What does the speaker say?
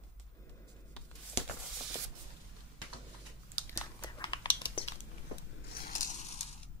And the right.